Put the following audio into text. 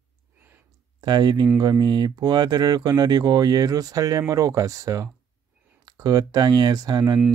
다윗 임금이 부하들을 거느리고 예루살렘으로 가서 그 땅에 사는